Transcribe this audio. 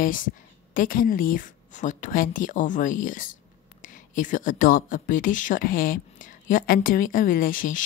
They can live for 20 over years. If you adopt a British Shorthair, you're entering a relationship.